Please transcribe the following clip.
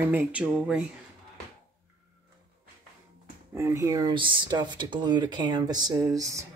I make jewelry. And here's stuff to glue to canvases.